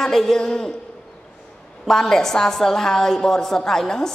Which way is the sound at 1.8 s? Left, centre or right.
Centre.